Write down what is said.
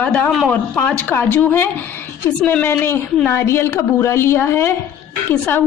बादाम और 5 काजू हैं। इसमें मैंने नारियल का बूरा लिया है किसा।